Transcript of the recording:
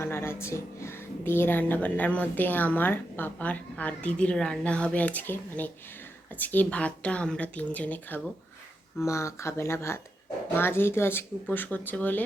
আনার আছে। দিয়ে রান্না বান্নার মধ্যে আমার পাপার আর দিদির রান্না হবে আজকে। মানে আজকে ভাতটা আমরা তিনজনে খাবো, মা খাবে না ভাত। মা যেহেতু আজকে উপোস করছে বলে।